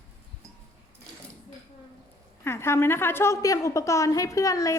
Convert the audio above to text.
ทำเลยนะคะ โชคเตรียมอุปกรณ์ให้เพื่อนเลย